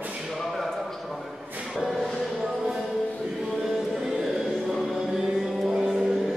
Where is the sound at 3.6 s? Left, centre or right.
Centre.